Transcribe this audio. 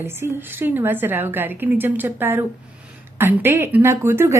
కలిసి శ్రీనివాసరావు గారికి నిజం చెప్పారు. అంటే నా కూతురు.